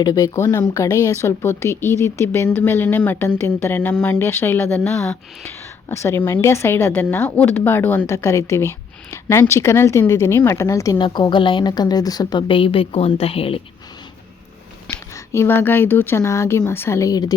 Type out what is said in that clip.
ಬಿಡಬೇಕು. ನಮ್ಮ ಕಡೆ ಸ್ವಲ್ಪ ಹೊತ್ತು ಈ ರೀತಿ ಬೆಂದ ಮೇಲೇ ಮಟನ್ ತಿಂತಾರೆ. ನಮ್ಮ ಮಂಡ್ಯ ಸ್ಟೈಲ್ ಅದನ್ನು, ಸಾರಿ, ಮಂಡ್ಯ ಸೈಡ್ ಅದನ್ನು ಉರ್ದ್ಬಾಡು ಅಂತ ಕರಿತೀವಿ. ನಾನು ಚಿಕನಲ್ಲಿ ತಿಂದಿದ್ದೀನಿ, ಮಟನಲ್ಲಿ ತಿನ್ನೋಕ್ಕೆ ಹೋಗಲ್ಲ, ಏನಕ್ಕಂದರೆ ಇದು ಸ್ವಲ್ಪ ಬೇಯಬೇಕು ಅಂತ ಹೇಳಿ. ಇವಾಗ ಇದು ಚೆನ್ನಾಗಿ ಮಸಾಲೆ ಹಿಡ್ದು.